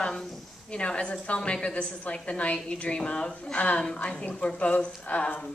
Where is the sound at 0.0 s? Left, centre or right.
Centre.